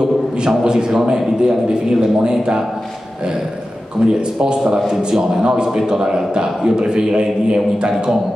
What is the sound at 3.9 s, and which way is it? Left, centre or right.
A man's voice, right.